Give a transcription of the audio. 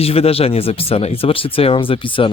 Wydarzenie zapisane i zobaczcie, co ja mam zapisane.